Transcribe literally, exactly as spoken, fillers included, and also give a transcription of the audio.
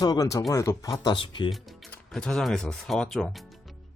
석은 저번에도 봤다시피 폐차장에서 사왔죠.